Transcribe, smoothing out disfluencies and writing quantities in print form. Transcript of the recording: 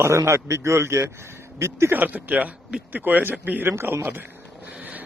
Barınak, bir gölge. Bittik artık ya. Bitti, koyacak bir yerim kalmadı.